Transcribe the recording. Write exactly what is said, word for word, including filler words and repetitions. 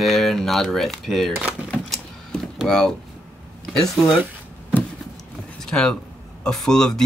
Another red pair. Well, this look is kind of a full of.